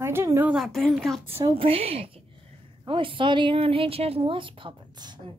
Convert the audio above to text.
I didn't know that Ben got so big. I always thought he had less puppets.